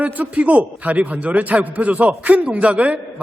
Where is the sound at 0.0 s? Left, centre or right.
Right.